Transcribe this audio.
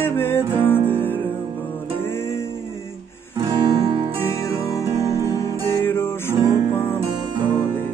তাদের বলে মুক্তির মন্দির সোপান তলে।